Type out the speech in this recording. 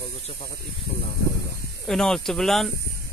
Hozircha faqat ikki xildan qo'yilgan. 16 bilan.